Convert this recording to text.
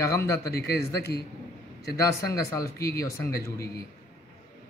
هغه هم دا طریقه زده کړي چې دا څنګه سالف کیږي او څنګه جوړیږي.